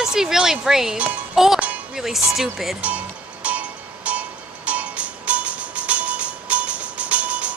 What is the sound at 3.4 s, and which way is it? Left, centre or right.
Music, right.